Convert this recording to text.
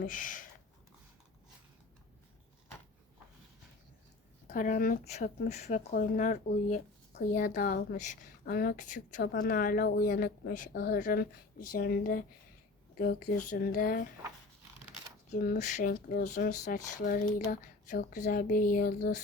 Karanlık çökmüş ve koyunlar uykuya dalmış. Ama küçük çoban hala uyanıkmış. Ahırın üzerinde gökyüzünde gümüş renkli uzun saçlarıyla çok güzel bir yıldız.